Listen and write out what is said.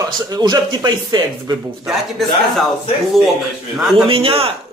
Уже б типа и секс бы був там. Я тебе Да? сказал, блок. Секс ты имеешь в виду? Надо У меня.